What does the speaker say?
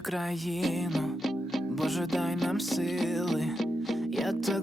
Країну, Боже, дай нам сили. Я так.